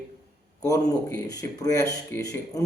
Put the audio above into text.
কর্মকে, সে প্রয়াসকে, সে।